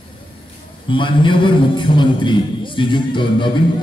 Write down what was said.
ମାନ୍ୟବର ମୁଖ୍ୟମନ୍ତ୍ରୀ ଶ୍ରୀଯୁକ୍ତ ନବୀନ।